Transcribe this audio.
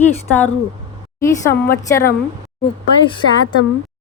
ఇస్తారు. ఈ సంవత్సరం 30%